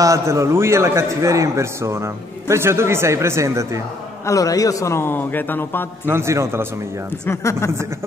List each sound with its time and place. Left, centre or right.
0.0 s a man's voice: right
4.3 s a man's voice: left
6.0 s a man's voice: right
7.2 s a man's voice: left